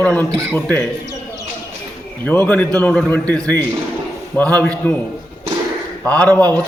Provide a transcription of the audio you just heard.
పురాణం తీసుకుంటే యోగ నిద్రలో ఉన్నటువంటి శ్రీ మహావిష్ణువు ఆరవ.